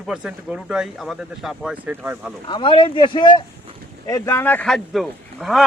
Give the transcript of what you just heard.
Percent গরুটাই আমাদের দেশে up হয়, সেট হয় ভালো। আমার এই দেশে এই দানা খাদ্য ঘাস।